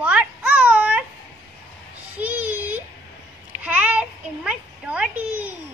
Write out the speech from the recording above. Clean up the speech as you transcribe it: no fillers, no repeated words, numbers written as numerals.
What else she has in my study?